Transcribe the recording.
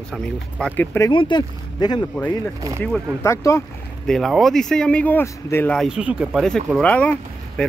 Amigos, para que pregunten, déjenme por ahí, les consigo el contacto de la Odyssey, amigos, de la Isuzu que parece Colorado, pero.